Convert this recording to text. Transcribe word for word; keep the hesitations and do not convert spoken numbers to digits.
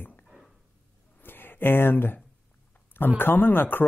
And I'm coming across.